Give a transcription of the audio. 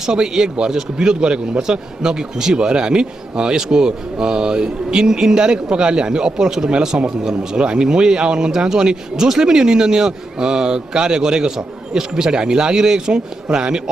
सबै एक भएर यसको विरोध गरेको हुनुपर्छ, न कि खुसी भएर हामी यसको इन्डाइरेक्ट प्रकारले हामी अपरोक्ष रूपमा यसलाई समर्थन गर्नुपर्छ। र म यही आह्वान गर्न चाहन्छु। अनि जसले पनि यो निन्दनीय कार्य गरेको छ यसको पछाडि हामी लागिरहेको छौँ र हामी।